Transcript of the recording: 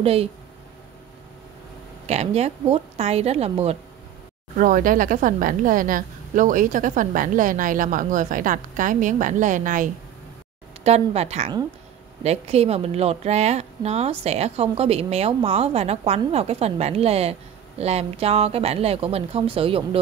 Đi. Cảm giác vuốt tay rất là mượt. Rồi đây là cái phần bản lề nè. Lưu ý cho cái phần bản lề này là mọi người phải đặt cái miếng bản lề này cân và thẳng, để khi mà mình lột ra nó sẽ không có bị méo mó và nó quánh vào cái phần bản lề, làm cho cái bản lề của mình không sử dụng được.